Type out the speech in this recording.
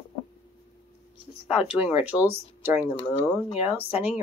So it's about doing rituals during the moon, you know, sending